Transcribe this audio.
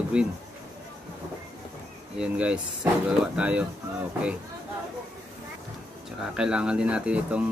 Green. Ayan guys, so gagawa tayo. Okay. Tsaka kailangan din natin itong